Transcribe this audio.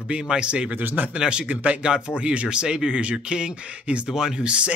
Being my Savior. There's nothing else you can thank God for. He is your Savior. He is your King. He's the one who